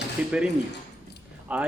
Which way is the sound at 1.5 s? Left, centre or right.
Centre.